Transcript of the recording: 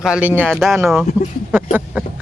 Kalinyada, no?